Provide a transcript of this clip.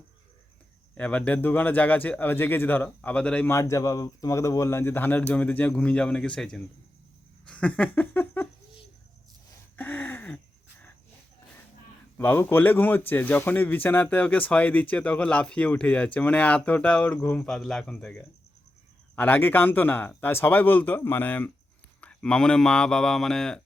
এবার 1.5-2 ঘন্টা জায়গা আছে, আবার জেগেছি ধরো, আবার ধরো এই মাঠ যাবো, আবার তোমাকে তো বললাম যে ধানের জমিতে যে ঘুমিয়ে যাবো নাকি সেই চিন্তা। বাবু কোলে ঘুমোচ্ছে, যখনই বিছানাতে ওকে শোয়াই দিচ্ছে তখন লাফিয়ে উঠে যাচ্ছে, মানে এতটা ওর ঘুম পাতলা এখন থেকে। আর আগে কানতো না, তাই সবাই বলতো, মানে মামনের মা বাবা মানে।